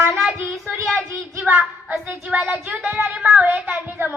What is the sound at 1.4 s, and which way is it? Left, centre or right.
A woman's voice, right.